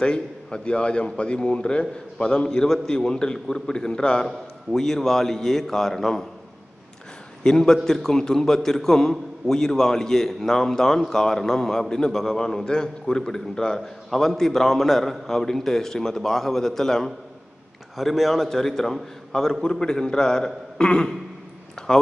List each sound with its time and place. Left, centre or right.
0.0 s a man's voice: left; by 6.2 s centre
7.4 s a man's voice: centre
21.8 s a sound: centre